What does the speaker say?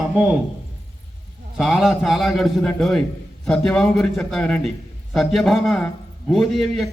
అమ్మో చాలా చాలా గడుచుదండి. సత్యభామ గురించి చెప్తా వినండి. సత్యభామ భూదేవి యొక్క